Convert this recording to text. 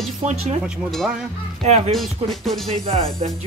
De fonte, né? Fonte modular, né? É, veio os conectores aí de